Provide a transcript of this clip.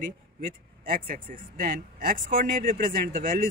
With x-axis. Then x coordinate represent the values.